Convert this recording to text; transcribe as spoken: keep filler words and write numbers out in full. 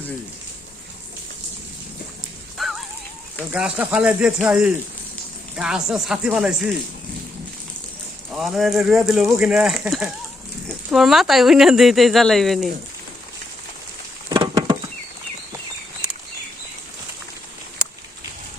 তো গাছটা ফালে দিয়ে থাই, গাছটা ছাতি বানাইছি, অনেক রুয়া দিল কিনা। তোমার মাথায় উইনা দিতে জ্বালাইবে নি।